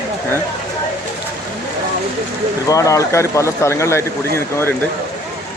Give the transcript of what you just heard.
ഒരുപാട് ആൾക്കാർ പല സ്ഥലങ്ങളിലായിട്ട് കുടുങ്ങി നിൽക്കുന്നവരുണ്ട്.